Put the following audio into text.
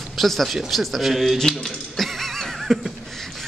Przedstaw się, przedstaw się. Dzień dobry.